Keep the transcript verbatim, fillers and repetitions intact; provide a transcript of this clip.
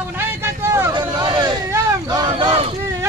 నాయకత్వం.